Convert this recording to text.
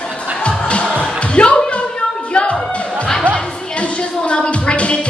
Yo, yo, yo, yo! I'm MCM Shizzle and I'll be breaking it